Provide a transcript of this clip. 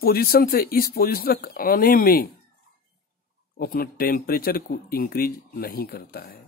Position से इस position तक आने में वो अपना टेम्परेचर को इंक्रीज नहीं करता है।